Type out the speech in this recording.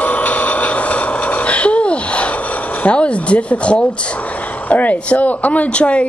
That was difficult. Alright, so I'm gonna try.